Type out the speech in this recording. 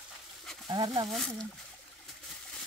Agarra la bolsa ya.